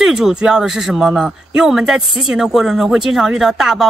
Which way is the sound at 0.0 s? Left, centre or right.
Centre.